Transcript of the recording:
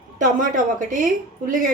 టమాటా ఒకటి, ఉల్లిగడ్డ.